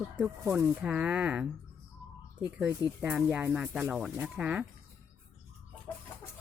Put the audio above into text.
ทุกๆคนค่ะ ที่เคยติดตามยายมาตลอดนะคะ